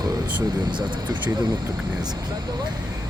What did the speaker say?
Söylüyoruz artık, Türkçeyi de unuttuk ne yazık ki.